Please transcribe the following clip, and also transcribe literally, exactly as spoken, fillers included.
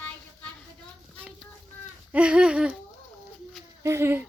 เดียวกันก็เดินไปเดินมา